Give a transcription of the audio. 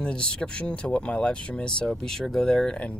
In the description to what my live stream is, so be sure to go there and